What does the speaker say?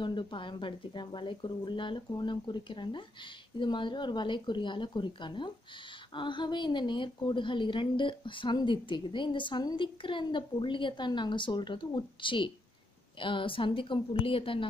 ஒன்று பயன்படுத்திக்கிறேன். வளைக்குறி உள்ளால கோணம் குறிக்கிறேன்னா இது மாதிரி ஒரு வளைக்குறியால் குறிக்கணும். ஆகவே இந்த நேர்கோடுகள் இரண்டு சந்தித்துக்குது. இந்த சந்திக்கிற இந்த புள்ளியைத்தான் நாங்கள் சொல்கிறது உச்சி. சந்திக்கும் புள்ளியைத்தான்.